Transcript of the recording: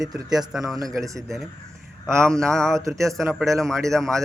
ತೃತೀಯ ಸ್ಥಾನವನ್ನು ಗಳಿಸಿದ್ದೇನೆ. ನಾನು ತೃತೀಯ ಸ್ಥಾನ ಪಡೆಯಲು ಮಾಡಿದ.